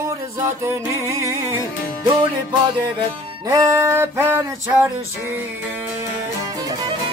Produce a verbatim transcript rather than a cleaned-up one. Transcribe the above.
Zateni duli pa devet ne pen çarşı.